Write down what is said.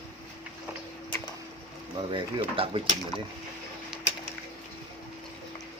มาแม่คือตักไปกินหมดนี่